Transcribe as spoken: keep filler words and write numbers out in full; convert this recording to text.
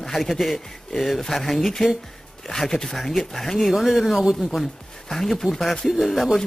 حرکت فرهنگی که حرکت فرهنگی فرهنگ ایران رو داره نابود می‌کنه، فرهنگ پول پرستی داره رواج.